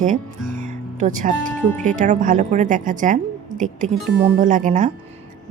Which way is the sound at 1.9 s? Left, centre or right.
Right.